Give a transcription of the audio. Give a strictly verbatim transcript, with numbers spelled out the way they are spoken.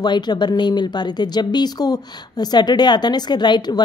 White rubber नहीं मिल पा रहे थे। जब भी इसको सैटरडे आता है ना, इसके राइट।